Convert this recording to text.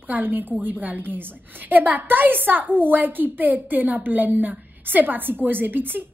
Pral gen kouri, pral gen zen. E batay sa ou wè ki pete nan plèn nan, se pa ti koze piti.